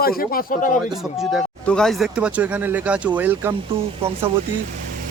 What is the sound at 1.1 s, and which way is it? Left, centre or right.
Speech, centre.